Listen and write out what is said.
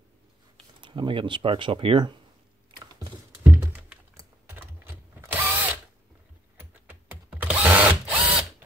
Am I getting sparks up here?